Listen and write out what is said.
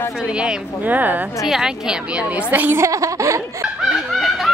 For the game. Yeah. See, I can't be in these things.